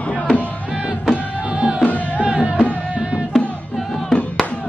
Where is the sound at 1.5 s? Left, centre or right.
Right.